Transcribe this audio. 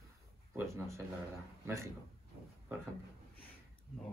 Pues no sé, la verdad. México, por ejemplo. No.